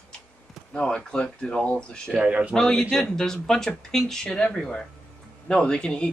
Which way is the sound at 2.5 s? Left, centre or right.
Centre.